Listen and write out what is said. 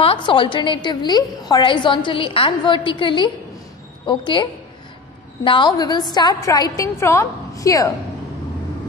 Marks alternatively, horizontally and vertically. Okay. Now we will start writing from here.